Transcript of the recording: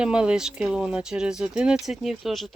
Малишки Луна через 11 днів теж.